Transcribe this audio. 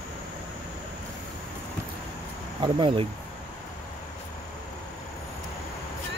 Out of my league.